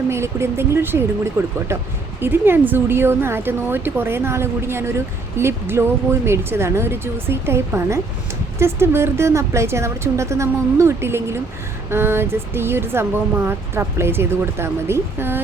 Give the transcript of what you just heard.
മേളിൽ കൂടി എന്തെങ്കിലും ഒരു ഷെയ്ഡും കൂടി കൊടുക്കും കേട്ടോ. ഇത് ഞാൻ സൂഡിയോന്ന് ആറ്റുനോറ്റ് കുറേ നാൾ കൂടി ഞാനൊരു ലിപ് ഗ്ലോ പോയി മേടിച്ചതാണ്. ഒരു ജ്യൂസി ടൈപ്പാണ്. ജസ്റ്റ് വെറുതെ ഒന്ന് അപ്ലൈ ചെയ്യാം. നമ്മുടെ ചുണ്ടത്ത് നമ്മൾ ഒന്നും ഇട്ടില്ലെങ്കിലും ജസ്റ്റ് ഈ ഒരു സംഭവം മാത്രം അപ്ലൈ ചെയ്ത് കൊടുത്താൽ മതി.